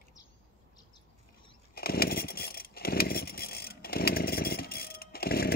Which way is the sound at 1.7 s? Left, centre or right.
Left.